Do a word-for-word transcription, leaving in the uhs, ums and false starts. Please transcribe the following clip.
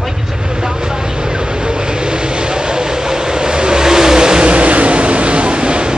Blankenship goes outside.